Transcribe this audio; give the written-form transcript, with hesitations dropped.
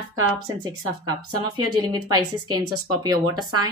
Cups and Six of Cups. Some of you are dealing with Pisces, Cancer, Scorpio, water sign.